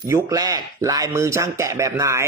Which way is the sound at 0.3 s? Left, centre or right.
Centre.